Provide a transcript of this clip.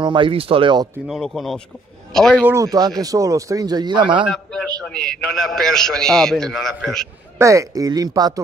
Non ho mai visto Aleotti, non lo conosco. Avrei voluto anche solo stringergli la mano. Non ha perso niente, non ha perso niente, non ha perso. Beh, l'impatto